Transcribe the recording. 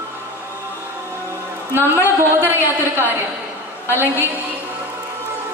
നമ്മളെ ബോധർ ചെയ്യാത്തൊരു കാര്യം അല്ലെങ്കിൽ.